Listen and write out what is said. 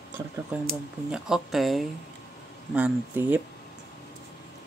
Kartu aku yang belum punya. Oke, mantip.